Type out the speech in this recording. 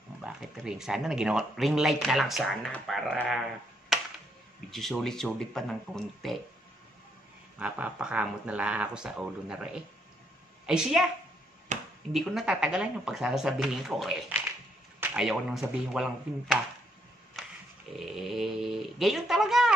Kung bakit ring? Sana na ginawa, ring light na lang sana para medyo sulit-sulit pa ng konti. Mapapakamot na lang ako sa ulo na rin. Ay siya! Hindi ko natatagalan yung pagsasabihin ko eh. Ayaw ko nang sabihin walang kwenta. Eh, gayon talaga.